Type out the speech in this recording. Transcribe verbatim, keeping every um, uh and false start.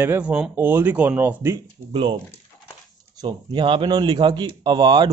From all the corner of the globe. So यहाँ पे उन्होंने लिखा कि अवार्ड।